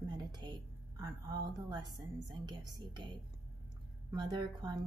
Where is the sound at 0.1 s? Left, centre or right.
Centre.